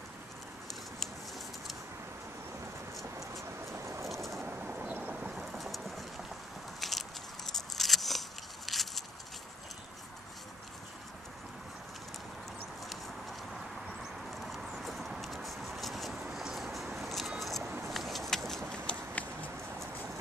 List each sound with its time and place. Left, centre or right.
3.7 s vehicle: right
4.1 s vehicle: centre
4.5 s vehicle: centre
5.1 s vehicle: centre
5.4 s vehicle: centre
6.8 s biting: centre
7.5 s a sound: centre
14.3 s horse: centre
17.4 s a sound: centre
18.9 s a sound: left